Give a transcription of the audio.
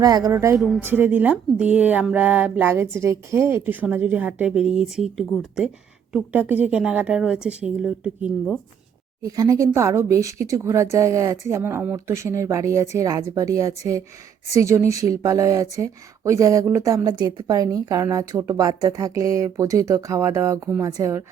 আমরা 11টায় রুম ছেড়ে দিলাম, দিয়ে আমরা লাগেজ রেখে একটু সোনাঝুরি হাটে বেরিয়েছি একটু ঘুরতে। টুকটাক কিছু কেনাকাটা রয়েছে, সেগুলো একটু কিনবো। এখানে কিন্তু আরও বেশ কিছু ঘোরার জায়গা আছে, যেমন অমর্ত্য সেনের বাড়ি আছে, রাজবাড়ি আছে, সৃজনী শিল্পালয় আছে। ওই জায়গাগুলোতে আমরা যেতে পারিনি, কারণ আর ছোটো বাচ্চা থাকলে বোঝোই তো, খাওয়া দাওয়া ঘুম আছে ওর।